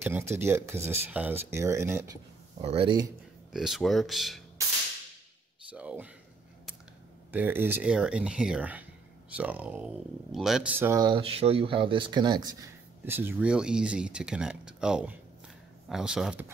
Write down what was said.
Connected yet because this has air in it already. This works. So there is air in here. So let's show you how this connects. This is real easy to connect. Oh, I also have to